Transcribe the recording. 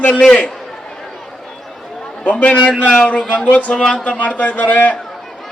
ಬೊಂಬೆನಾಡಿನ ಅವರು ಗಂಗೋತ್ಸವ ಅಂತ ಮಾಡ್ತಾ ಇದ್ದಾರೆ.